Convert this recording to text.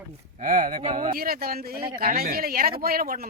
ஜீரகத்தை வந்து கடைசியில இறக்க போயில போடணும்.